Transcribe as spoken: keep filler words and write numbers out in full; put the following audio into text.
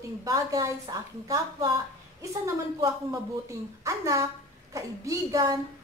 Bagay sa aking kapwa. Isa naman po akong mabuting anak, kaibigan,